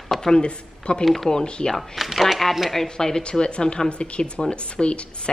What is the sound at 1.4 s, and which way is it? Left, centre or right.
Speech, left.